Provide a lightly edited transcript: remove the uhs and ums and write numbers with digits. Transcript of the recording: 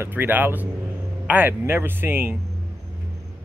$3. I have never seen.